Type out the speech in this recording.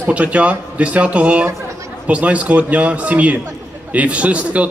Розпочаття 10-го Познанського дня сім'ї. I wszystko.